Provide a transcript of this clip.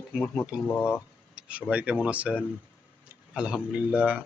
রহমতুল্লাহ। সবাই কেমন আছেন? আলহামদুলিল্লাহ।